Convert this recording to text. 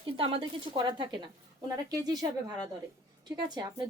কিন্তু আমাদের কিছু করার থাকে না, ওনারা কেজি হিসাবে ভাড়া ধরে, ঠিক আছে? আপনি।